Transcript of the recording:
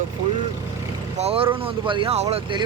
Full பவருன்னு வந்து பார்த்தீங்கன்னா அவ்வளோ தெளிவாக.